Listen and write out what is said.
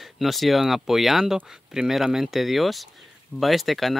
Nos sigan apoyando. Primeramente Dios, va este canal.